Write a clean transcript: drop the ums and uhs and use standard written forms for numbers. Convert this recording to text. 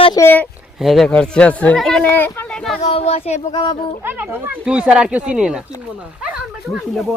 আছে। এই যে খরচা আছে। এখানে পোকা বাবু আছে, পোকা বাবু। তুই স্যার আর কেউ চিনি না।